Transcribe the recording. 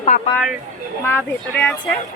পাপার মা ভেতরে আছে।